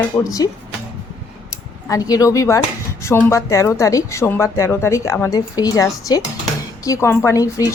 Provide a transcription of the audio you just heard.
করছি। আজকে রবিবার, সোমবার 13 তারিখ। সোমবার 13 তারিখ আমাদের ফ্রিজ আসছে। কি কোম্পানির ফ্রিজ?